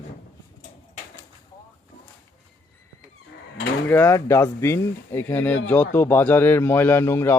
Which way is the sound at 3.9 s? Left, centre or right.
Centre.